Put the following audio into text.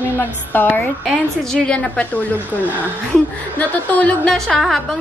Mag-start. And si Jillian, napatulog ko na. Natutulog na siya habang